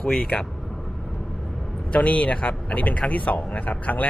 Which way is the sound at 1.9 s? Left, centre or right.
Left.